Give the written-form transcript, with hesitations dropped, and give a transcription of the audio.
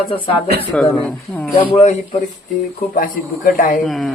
साधन सुद्धा नाही. त्यामुळे ही परिस्थिती खूप अशी बिकट आहे.